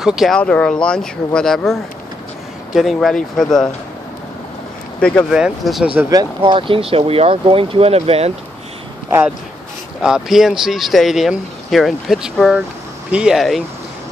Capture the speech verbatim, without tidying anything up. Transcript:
Cookout or a lunch or whatever, getting ready for the big event. This is event parking, so we are going to an event at uh, P N C Stadium here in Pittsburgh, P A.